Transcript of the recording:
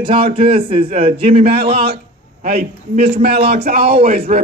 Talk to us is Jimmy Matlock. Hey, Mr. Matlock's always